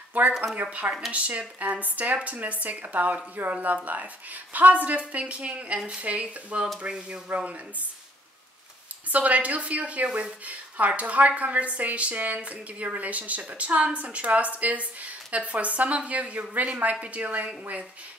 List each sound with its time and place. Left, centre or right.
0.2 s a woman's voice: right
9.1 s a woman's voice: right
10.0 s speech: centre
10.4 s a woman's voice: right